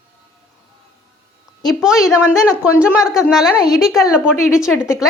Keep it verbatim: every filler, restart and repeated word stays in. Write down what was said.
இப்போது இதை வந்து நான் கொஞ்சமாக இருக்கிறதுனால நான் இடிக்கல்லில் போட்டு இடித்து எடுத்துக்கல.